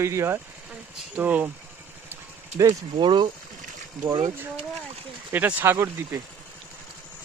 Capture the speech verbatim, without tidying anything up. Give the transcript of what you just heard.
তৈরি হয়। তো বেশ বড় বড় এটা সাগর দ্বীপে।